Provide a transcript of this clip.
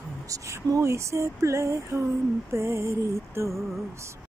Μου είσαι πλέον περιττός.